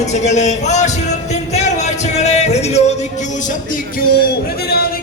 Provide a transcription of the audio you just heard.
ഫാഷിസത്തിൻ തേർവാഴ്ചകളെ പ്രതിരോധിക്കൂ, ശബ്ദിക്കൂ. പ്രതിരോധി.